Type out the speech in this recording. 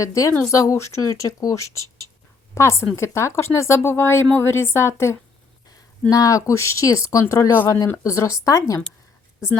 Середину, загущуючи кущ. Пасинки також не забуваємо вирізати. На кущі з контрольованим зростанням.